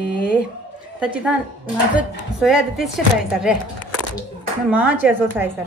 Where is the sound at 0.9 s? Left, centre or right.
Centre.